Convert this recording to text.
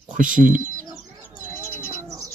Khusi.